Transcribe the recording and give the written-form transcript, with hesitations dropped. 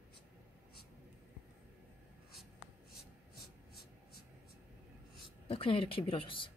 나 그냥 이렇게 밀어줬어.